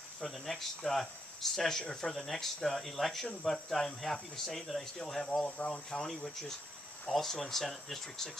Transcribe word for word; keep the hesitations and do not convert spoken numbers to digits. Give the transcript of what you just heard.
For the next uh, session, or for the next uh, election, but I'm happy to say that I still have all of Brown County, which is also in Senate District six.